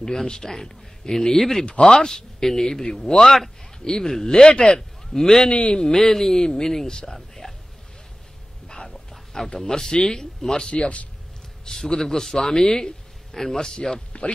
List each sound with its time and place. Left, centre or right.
0.0 s a man's voice: centre
1.4 s speech: centre
1.7 s speech: left
2.0 s speech: centre
3.2 s speech: centre
3.8 s a man's voice: left
5.5 s speech: left
5.9 s speech: centre
7.4 s a sound: left
8.8 s a sound: centre
9.5 s speech: centre
10.7 s speech: left
11.6 s a man's voice: left
14.2 s speech: left